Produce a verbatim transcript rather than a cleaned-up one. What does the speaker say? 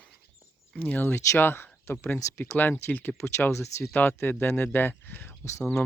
І алича, то в принципі клен тільки почав зацвітати де-не-де. В основному.